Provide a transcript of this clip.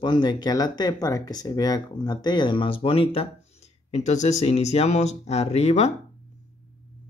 Aquí a la T para que se vea como una T y además bonita. Entonces iniciamos arriba.